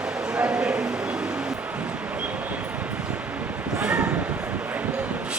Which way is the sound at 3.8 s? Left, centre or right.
Centre.